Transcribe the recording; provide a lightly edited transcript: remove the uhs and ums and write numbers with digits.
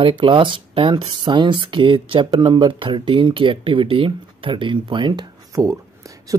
हमारे class 10th science के chapter number 13 की एक्टिविटी 13.4। सो।